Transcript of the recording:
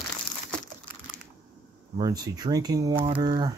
Emergency drinking water.